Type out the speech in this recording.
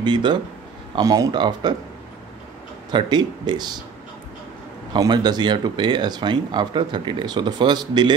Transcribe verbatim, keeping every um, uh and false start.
Be the amount after thirty days. How much does he have to pay as fine after thirty days? So the first delay.